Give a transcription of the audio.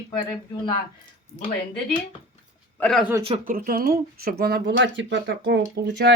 Переб'ю на блендері. Разочок крутану, щоб вона була типу такого, виходить.